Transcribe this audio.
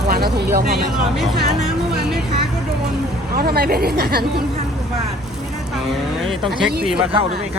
หวานเอาถุงเดียวพอไหม แต่อย่าหลอกแม่ค้านะเมื่อวานแม่ค้าก็โดน เอาทำไมเป็นอย่างนั้น โดน1,000 กว่าบาทไม่ได้ตังค์ เอ้ยต้องเช็คสิว่าเข้าหรือไม่เข้า